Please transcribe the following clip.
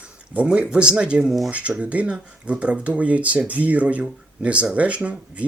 Бо ми визнаємо, що людина виправдовується вірою, незалежно від